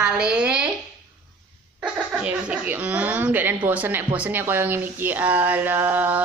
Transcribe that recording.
Ya wis iki, ndeknen bosen, nek bosen ya koyo ngene iki. Alah.